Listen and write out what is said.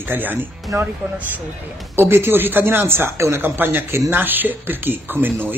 Italiani non riconosciuti. Obiettivo Cittadinanza è una campagna che nasce per chi, come noi,